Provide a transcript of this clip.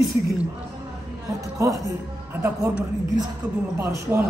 Gelin horta kooxdii haddaa ku hormarin Ingiriiska ka duulna, Barcelona.